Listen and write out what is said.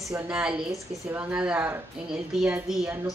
Que se van a dar en el día a día, no.